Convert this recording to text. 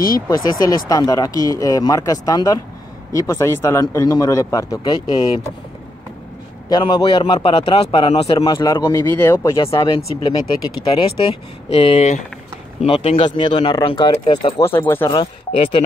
Y pues es el estándar, aquí marca estándar. Y pues ahí está el número de parte, ¿ok? Ya no me voy a armar para atrás para no hacer más largo mi video. Pues ya saben, simplemente hay que quitar este. No tengas miedo en arrancar esta cosa. Y voy a cerrar este.